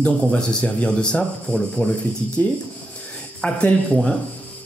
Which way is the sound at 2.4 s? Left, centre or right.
Left.